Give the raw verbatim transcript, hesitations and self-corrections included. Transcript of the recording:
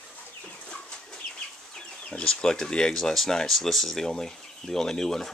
I just collected the eggs last night, so this is the only the only new one.